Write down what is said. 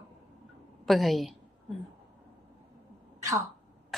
不可以。嗯，靠。